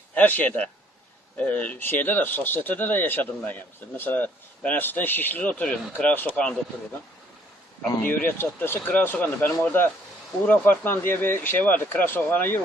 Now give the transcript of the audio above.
Her şeyde. Şeyde de sosyetede de yaşadım ben yani. Mesela ben eskiden Şişli'de oturuyordum. Kral Sokağı'nda oturuyordum. Abi Hürriyet Caddesi Kral Sokağı'nda. Benim orada Uğur Apartman diye bir şey vardı. Kral Sokağı'na gir.